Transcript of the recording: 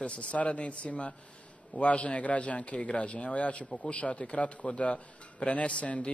Sa saradnicima, uvažene građanke i građani. Evo, ja ću pokušati kratko da prenesem.